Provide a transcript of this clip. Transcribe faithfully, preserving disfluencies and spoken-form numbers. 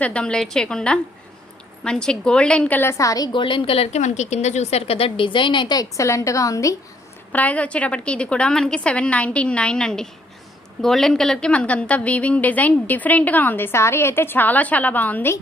చేద్దాం లేట్ చేయకుండా. మంచి golden colour sorry. Golden కలర్కి మనకి కింద చూసారు కదా, డిజైన్ అయితే ఎక్సలెంట్గా ఉంది. ప్రైస్ వచ్చేటప్పటికి ఇది కూడా మనకి seven ninety nine అండి. గోల్డెన్ కలర్కి మనకంతా వీవింగ్ డిజైన్ డిఫరెంట్గా ఉంది. సారీ అయితే చాలా చాలా బాగుంది.